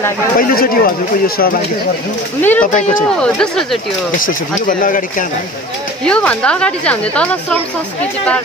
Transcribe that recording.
पहिलोचोटि हो हजुरको यो सहभागिता? मेरो त यो दोस्रोचोटि हो। दोस्रोचोटि। योभन्दा अगाडि कहाँ भयो? योभन्दा अगाडि चाहिँ हामीले तल श्रम संस्कृति पार्क।